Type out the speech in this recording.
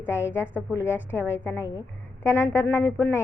आहे, जास्त फुल गॅस ठेवायचा नाही आहे. त्यानंतर ना मी पुन्हा.